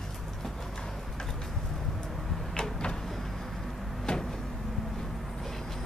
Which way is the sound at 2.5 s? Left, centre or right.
Left.